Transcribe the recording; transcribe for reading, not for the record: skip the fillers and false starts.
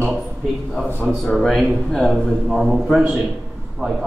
Not picked up when surveying with normal trenching, like.